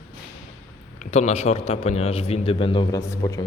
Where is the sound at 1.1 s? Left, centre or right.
Left.